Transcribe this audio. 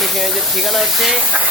মেশিনের ঠিকানা হচ্ছে।